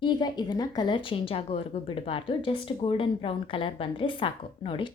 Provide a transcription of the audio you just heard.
ಈಗ ಇದನ್ನು colour change ಆಗೋವರೆಗೂ ಬಿಡಬಾರ್ದು. Just golden brown colour ಬಂದರೆ ಸಾಕು. ನೋಡಿ.